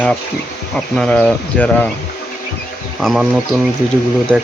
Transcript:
আপনারা যারা আমার নতুন ভিডিওগুলো।